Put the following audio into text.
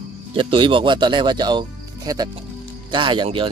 เจ๊ตุ๋ยบอกว่าตอนแรกว่าจะเอาแค่ตะกร้าอย่างเดียว